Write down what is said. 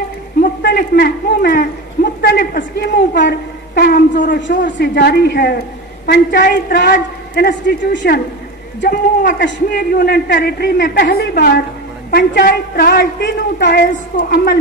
मुख्तलिफ महकमों में मुख्तलिफ स्कीमों पर काम ज़ोरों शोर से जारी है। पंचायत राज इंस्टीट्यूशन जम्मू व कश्मीर यूनियन टेरिटरी में पहली बार पंचायत राज तीनों टायर्स को अमल।